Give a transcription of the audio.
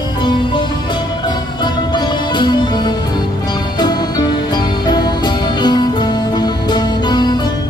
(no speech)